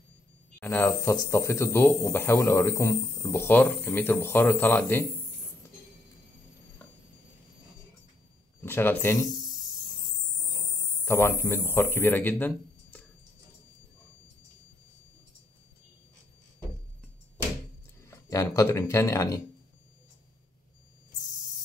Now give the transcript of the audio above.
أنا طفيت الضوء وبحاول اوريكم البخار، كمية البخار اللي طالعه قد إيه. نشغل تاني. طبعا كمية بخار كبيرة جدا. يعني بقدر الإمكان يعني.